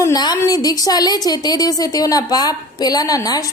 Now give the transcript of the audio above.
નામની દીક્ષા લે છે તે દિવસે તેઓના પાપ પેલાના નાશ.